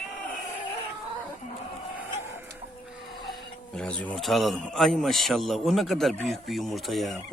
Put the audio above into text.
Biraz yumurta alalım. Ay maşallah, o ne kadar büyük bir yumurta ya.